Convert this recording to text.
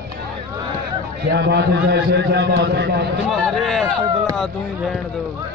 क्या बात है जय, क्या बात है। तू बला तू ही रहन दो।